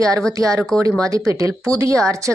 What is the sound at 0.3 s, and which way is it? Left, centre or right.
A woman's voice, right.